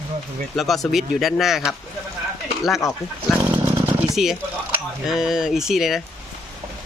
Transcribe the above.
แล้วก็สวิตช์อยู่ด้านหน้าครับ ลากออกลาก easy เออ easy เลยนะ